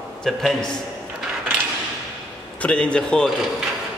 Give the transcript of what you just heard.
The pens. Put it in the hole.